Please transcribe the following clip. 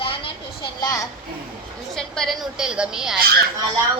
ना ट्युशनला, ट्युशन पर्यंत उठेल ग मी 8 वाजता.